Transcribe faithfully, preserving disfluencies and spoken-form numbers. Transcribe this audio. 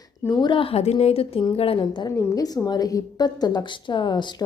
ನೂರ ಹದಿನೈದು ತಿಂಗಳ ನಂತರ ನಿಮಗೆ ಸುಮಾರು ಇಪ್ಪತ್ತು ಲಕ್ಷ ಅಷ್ಟು.